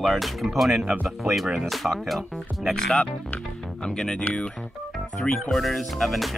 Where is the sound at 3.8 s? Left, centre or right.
Centre.